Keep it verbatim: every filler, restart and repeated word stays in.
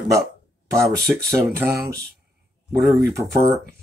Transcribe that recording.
About five or six, seven times, whatever you prefer.